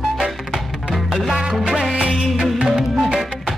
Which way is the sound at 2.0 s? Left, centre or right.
Right.